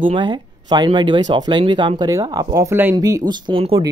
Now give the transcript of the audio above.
गुमा है, find my device offline भी काम करेगा। आप ऑफलाइन भी उस फ़ोन को।